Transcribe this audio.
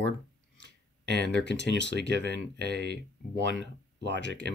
And they're continuously given a one logic.